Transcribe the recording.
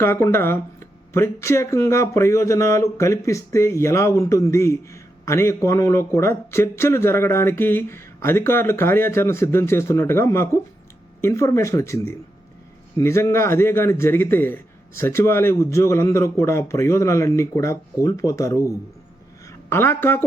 కాకుండా ప్రత్యేకంగా ప్రయోజనాలు కల్పిస్తే ఎలా ఉంటుంది అనే కోణంలో కూడా చర్చలు జరగడానికి అధికారులు కార్యాచరణ సిద్ధం చేస్తున్నట్టుగా మాకు ఇన్ఫర్మేషన్ వచ్చింది. నిజంగా అదే కానీ జరిగితే సచివాలయ ఉద్యోగులందరూ కూడా ప్రయోజనాలన్నీ కూడా కోల్పోతారు. అలా కాకుండా.